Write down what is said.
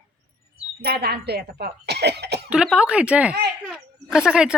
दादा आणतोय आता पाव. तुला पाव खायचा आहे? कसा खायचा?